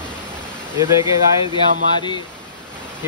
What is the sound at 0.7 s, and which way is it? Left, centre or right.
Speech, centre.